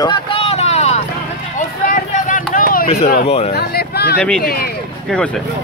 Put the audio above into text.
Coca-Cola! Offerta da noi! Questa è roba buona. Dalle Siete mitici. Che cos'è?